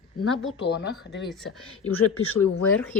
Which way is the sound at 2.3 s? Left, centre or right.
Left.